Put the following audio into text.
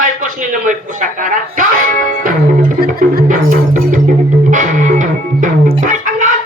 बायकोसनी न मै पोसा काढा. काय? काय सांगणार?